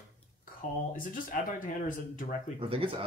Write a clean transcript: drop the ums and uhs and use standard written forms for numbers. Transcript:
Call. Is it just add back to hand or is it directly? I think it's.